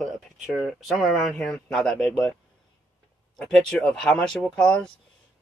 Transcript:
Put a picture somewhere around here, not that big, but a picture of how much it will cost.